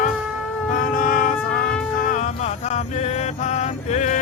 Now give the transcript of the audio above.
Phalasaṃ khamatha me bhante.